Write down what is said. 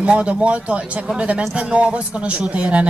Modo molto, cioè completamente nuovo, sconosciuto era.